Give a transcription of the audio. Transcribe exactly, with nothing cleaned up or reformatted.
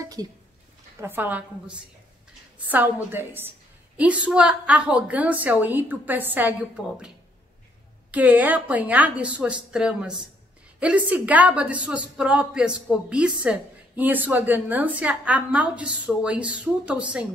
Aqui para falar com você. Salmo dez. Em sua arrogância, o ímpio persegue o pobre, que é apanhado em suas tramas. Ele se gaba de suas próprias cobiças e em sua ganância amaldiçoa, insulta o Senhor.